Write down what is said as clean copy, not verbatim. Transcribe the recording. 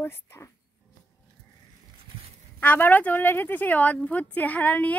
অবস্থা। আবারও চলে এসেছে সেই অদ্ভুত চেহারা নিয়ে।